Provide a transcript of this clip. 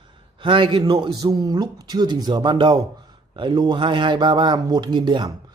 Hai cái nội dung lúc chưa chỉnh sửa ban đầu. Đấy, lô 2233 1.000 điểm.